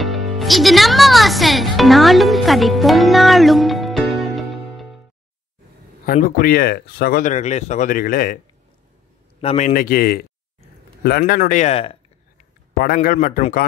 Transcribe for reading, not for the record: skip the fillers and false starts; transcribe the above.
இது நம்ம வாசல். நாளும் கதைப்போம் நாளும். அன்புக்குரிய சகோதரர்களே, சகோதரிகளே, நாம் இன்னைக்கு லண்டனுடைய படங்கள் மற்றும்.